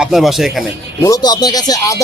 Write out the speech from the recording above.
আপনার বাসা এখানে। মূলত আপনার কাছে আদা।